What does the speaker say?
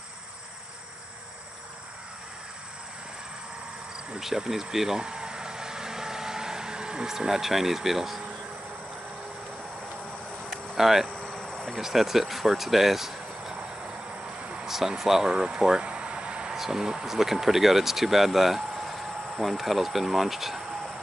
There's Japanese beetle. At least they're not Chinese beetles. Alright, I guess that's it for today's sunflower report. This one is looking pretty good. It's too bad the one petal's been munched.